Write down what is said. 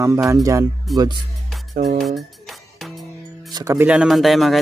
Ambahan dyan, goods. So sa kabila naman tayo mga.